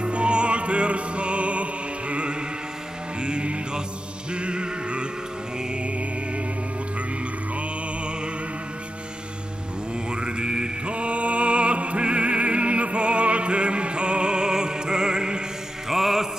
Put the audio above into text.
Folgt der Schatten in das stille Totenreich. Nur die Gattin folgt dem Gatten, das